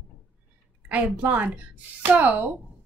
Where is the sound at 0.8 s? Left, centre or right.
Right.